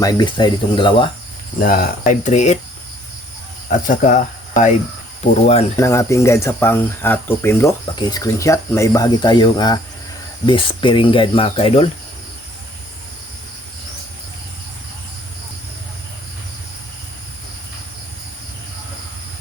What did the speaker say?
May best tayo ditong dalawa na 538 at saka 541 ng ating guide sa pang 2 PM draw. Paki-screenshot. May bahagi tayong best pairing guide mga ka-idol.